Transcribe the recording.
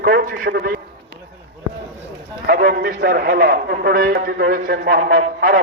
Coach হিসেবে এবং mister হেলা করে হয়েছেন মোহাম্মদ।